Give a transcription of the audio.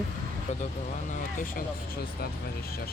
Produkowano 1320.